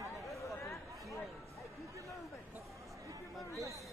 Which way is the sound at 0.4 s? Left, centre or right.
Left.